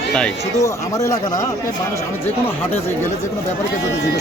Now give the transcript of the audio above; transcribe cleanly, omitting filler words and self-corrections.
তাই? শুধু আমার এলাকা না, আপনি মানুষ, আমি যে কোনো হাটে গেলে যে কোনো ব্যাপারীকে যদি জিজ্ঞেস।